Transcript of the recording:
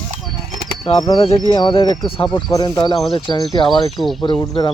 তো আপনারা যদি আমাদের একটু সাপোর্ট করেন তাহলে আমাদের চ্যানেলটি আবার একটু উপরে উঠবে।